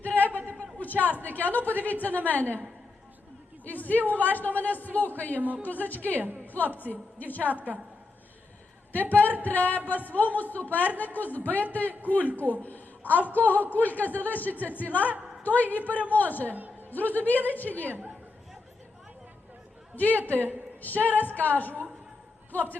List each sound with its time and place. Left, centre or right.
0.0 s a sound: left
1.2 s a man's voice: left
3.6 s a man's voice: left
6.1 s a woman's voice: right
6.4 s a sound: left
6.7 s a man's voice: left
8.9 s a man's voice: left
20.0 s a man's voice: left
20.5 s a sound: left
21.1 s a man's voice: left